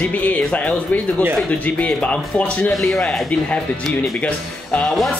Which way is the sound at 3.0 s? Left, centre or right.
Centre.